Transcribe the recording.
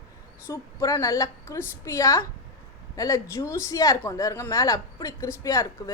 சூப்பராக நல்லா கிறிஸ்பியாக நல்லா ஜூஸியாக இருக்கும். இந்த பாருங்க, மேலே அப்படி கிறிஸ்பியாக இருக்குது.